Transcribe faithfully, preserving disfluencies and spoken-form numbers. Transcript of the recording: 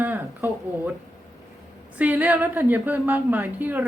ข้าวโอ๊ต ซีเรียลและธัญพืชมากมายที่